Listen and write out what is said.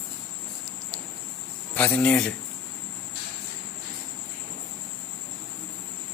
17.